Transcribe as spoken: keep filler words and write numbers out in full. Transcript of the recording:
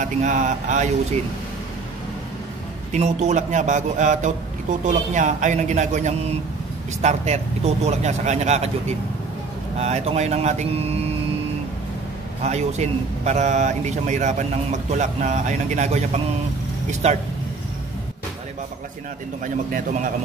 Ating uh, aayusin. Tinutulak niya bago uh, itutulak niya, ayun ang ginagawa niyang starter, itutulak niya sa kanya kakadyutin. Uh, ito ngayon ang ating aayusin para hindi siya mahirapan ng magtulak na ayun ang ginagawa niya pang start. Bale, babaklasin natin itong kanya magneto mga.